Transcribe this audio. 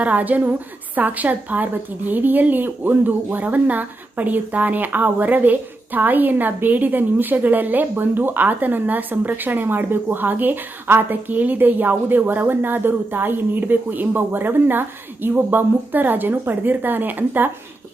ರಾಜನು ಸಾಕ್ಷಾತ್ ಪಾರ್ವತಿ ದೇವಿಯಲ್ಲಿ ಒಂದು ವರವನ್ನ ಪಡೆಯುತ್ತಾನೆ. ಆ ವರವೇ ತಾಯಿಯನ್ನ ಬೇಡಿದ ನಿಮಿಷಗಳಲ್ಲೇ ಬಂದು ಆತನನ್ನ ಸಂರಕ್ಷಣೆ ಮಾಡಬೇಕು, ಹಾಗೆ ಆತ ಕೇಳಿದ ಯಾವುದೇ ವರವನ್ನಾದರೂ ತಾಯಿ ನೀಡಬೇಕು ಎಂಬ ವರವನ್ನ ಈ ಒಬ್ಬ ಮುಕ್ತ ರಾಜನು ಪಡೆದಿರ್ತಾನೆ ಅಂತ.